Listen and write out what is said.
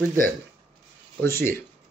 Videmu. Così.